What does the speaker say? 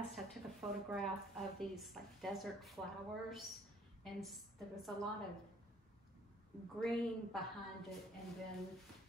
I took a photograph of these like desert flowers, and there was a lot of green behind it, and then